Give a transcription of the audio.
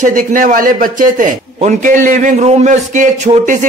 दिखने वाले बच्चे थे। उनके लिविंग रूम में उसकी एक छोटी सी।